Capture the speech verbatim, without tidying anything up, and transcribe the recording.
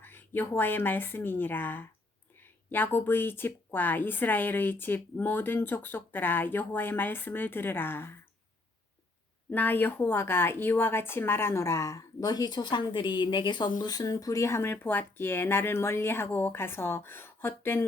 여호와의 말씀이니라. 야곱의 집과 이스라엘의 집 모든 족속들아, 여호와의 말씀을 들으라. 나 여호와가 이와 같이 말하노라. 너희 조상들이 내게서 무슨 불의함을 보았기에 나를 멀리하고 가서 헛된